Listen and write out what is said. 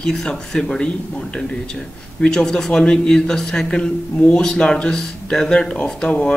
की सबसे बड़ी माउंटेन रेंज है। Which of the following is the second most largest desert of the world?